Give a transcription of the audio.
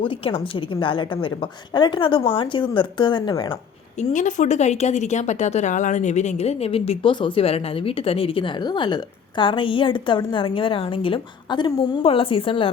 ചോദിക്കണം ശരിക്കും ലാലേട്ടൻ വരുമ്പോൾ. ലാലേട്ടൻ അത് വാൺ ചെയ്ത് നിർത്തുക തന്നെ വേണം. ഇങ്ങനെ ഫുഡ് കഴിക്കാതിരിക്കാൻ പറ്റാത്ത ഒരാളാണ് നെവിനെങ്കിൽ നെവിൻ ബിഗ് ബോസ് ഹൗസിൽ വരണ്ടായിരുന്നു, വീട്ടിൽ തന്നെ ഇരിക്കുന്നതായിരുന്നു നല്ലത്. കാരണം ഈ അടുത്ത് അവിടെ നിന്ന് ഇറങ്ങിയവരാണെങ്കിലും അതിന് മുമ്പുള്ള സീസണിൽ.